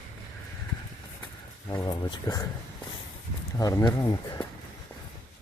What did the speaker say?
На лавочках. Гарний ранок.